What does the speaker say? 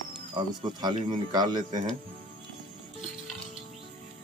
अब इसको थाली में निकाल लेते हैं।